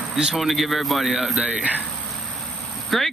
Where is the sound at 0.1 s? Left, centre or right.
Centre.